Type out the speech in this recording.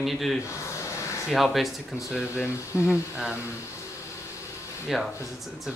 We need to see how best to conserve them. Yeah, because it's a